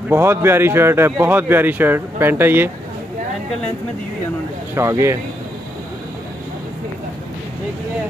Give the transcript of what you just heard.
बहुत प्यारी शर्ट है, बहुत प्यारी शर्ट पैंट है ये। एंकल लेंथ में दी हुई है उन्होंने। अच्छा, आगे है। एक ये।